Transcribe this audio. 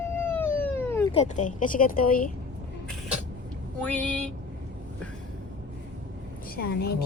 करताय, कशी करते ओई? उई. शाणे.